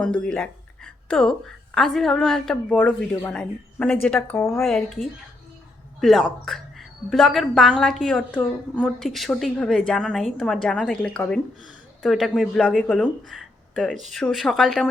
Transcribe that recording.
বন্ধুগিলাক। তো আজ ভাবলাম একটা বড় ভিডিও বানাই, মানে যেটা কওয়া হয় আর কি ব্লগ। ব্লগের বাংলা কি অর্থ মোর ঠিক সঠিকভাবে জানা নাই, তোমার জানা থাকলে কবেন। তো এটা আমি ব্লগে করলুম। তো সকালটা।